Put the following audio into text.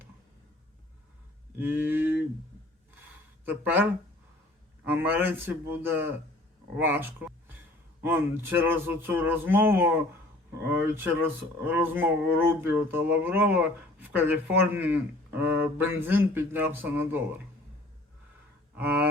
І тепер Америці буде важко. Вон, через оцю розмову, через розмову Рубіо та Лаврова в Каліфорнії бензин піднявся на долар. А